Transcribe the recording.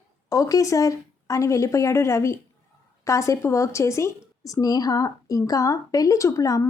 Okay sir అని వెళ్ళిపోయాడు రవి. కాసేపు వర్క్ చేసి స్నేహ ఇంకా పెళ్లి చూపుల అమ్మ.